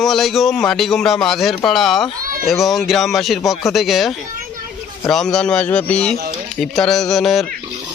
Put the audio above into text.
আসসালামু আলাইকুম। মাটিকুমড়া মাঝের পাড়া এবং গ্রামবাসীর পক্ষ থেকে রমজান মাসব্যাপী ইফতার আয়োজনের।